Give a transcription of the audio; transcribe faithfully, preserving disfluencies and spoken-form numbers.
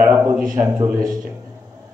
প্যারা পজিশন চলে এসছে।